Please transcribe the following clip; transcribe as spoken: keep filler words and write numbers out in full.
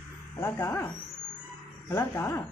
நல்லா இருக்கா? நல்லா இருக்கா?